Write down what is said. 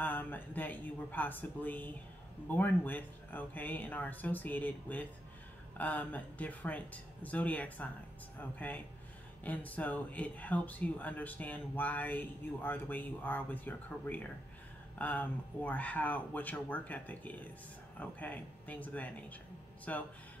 That you were possibly born with, okay, and are associated with different zodiac signs, okay? And so it helps you understand why you are the way you are with your career, or what your work ethic is, okay? Things of that nature. So